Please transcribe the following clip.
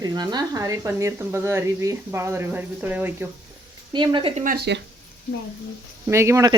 ಈಗ ನಾನು ಹಾರಿ ಪನ್ನೀರ್ ತುಂಬೋದು, ಅರಿಬಿ ಭಾಳ ಅರಿವಿ, ಅರಿಬಿ ತೊಳೆ ಹೋಯ್ಕಿವು. ನೀ ಏನು ಮಾಡಕತ್ತಿ ಮರ್ಷಿ? ಮ್ಯಾಗಿ. ಮ್ಯಾಗಿ ಮಾಡಕತ್ತಿ.